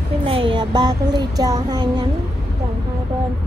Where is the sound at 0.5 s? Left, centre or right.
Centre.